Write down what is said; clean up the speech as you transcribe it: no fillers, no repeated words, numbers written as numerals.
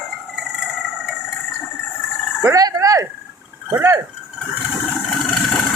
ไปเลย ไปเลย ไปเลย